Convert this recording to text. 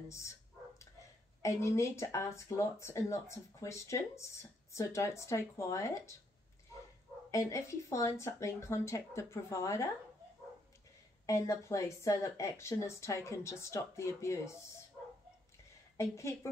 And you need to ask lots and lots of questions, so don't stay quiet. And if you find something, contact the provider and the police so that action is taken to stop the abuse. And keep